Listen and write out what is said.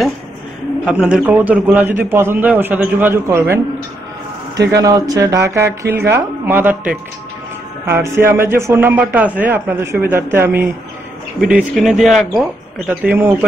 আপনাদের কবুতরগুলা যদি পছন্দ হয় ওর সাথে যোগাযোগ করবেন। ঠিকানা হচ্ছে ঢাকা খিলগাঁও মাদারটেক। আর সিয়ামের যে ফোন নাম্বারটা আছে আপনাদের সুবিধার্থে আমি ভিডিও স্ক্রিনে দিয়ে রাখবো, এটাতে ইমো।